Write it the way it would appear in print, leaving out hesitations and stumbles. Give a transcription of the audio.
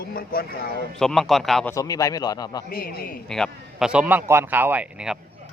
มังกรขาว สมมังกรขาวผสมมีใบไม่หลอดนะครับเนาะ นี่ นี่ครับผสมมังกรขาวไว้นี่ครับ